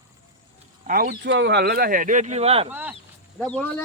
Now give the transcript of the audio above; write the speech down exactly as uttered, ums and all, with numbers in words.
આવું જ છું હવે, હાલ જ આ હેડ્યો એટલી વાર. એટલે બોલો લે.